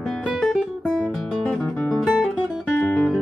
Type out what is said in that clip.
(no speech)